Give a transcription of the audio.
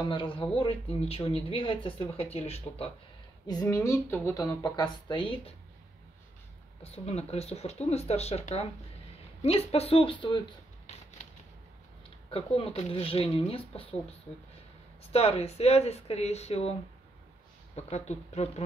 Разговоры, ничего не двигается. Если вы хотели что-то изменить, то вот оно пока стоит. Особенно колесо фортуны, старший аркан, не способствует какому-то движению, не способствует. Старые связи, скорее всего. Пока тут